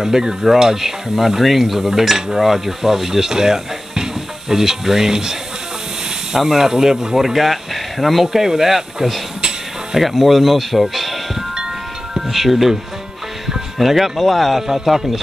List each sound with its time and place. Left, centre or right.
0.0 s stir: centre
9.9 s speech: centre
12.3 s speech: centre
13.7 s speech: centre